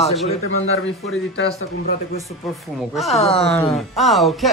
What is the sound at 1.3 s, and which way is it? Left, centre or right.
Speech, left.